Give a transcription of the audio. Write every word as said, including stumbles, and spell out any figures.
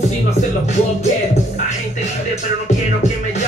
Sino hacer los buckets. Agente libre, pero no quiero que me llamen.